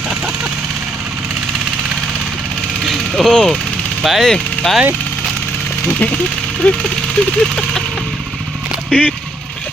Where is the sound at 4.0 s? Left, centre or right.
Centre.